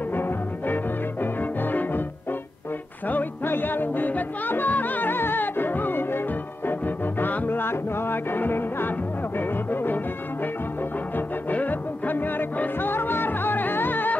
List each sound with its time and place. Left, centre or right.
0.1 s music: left
3.1 s music: left
9.4 s speech: left
11.5 s music: left